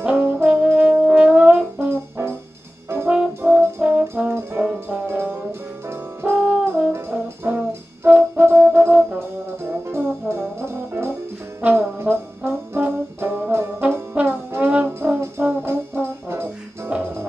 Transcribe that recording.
(no speech)